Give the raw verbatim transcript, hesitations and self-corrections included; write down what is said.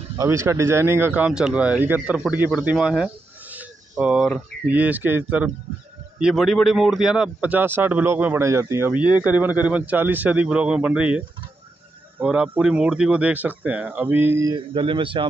अब इसका डिजाइनिंग का काम चल रहा है। इकहत्तर फुट की प्रतिमा है और ये इसके इस तरफ ये बड़ी बड़ी मूर्तियाँ ना पचास साठ ब्लॉक में बनाई जाती हैं। अब ये करीबन करीबन चालीस से अधिक ब्लॉक में बन रही है और आप पूरी मूर्ति को देख सकते हैं। अभी ये गले में श्याम।